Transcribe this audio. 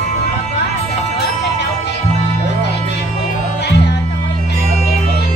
Có trà sữa cái đâu thèm.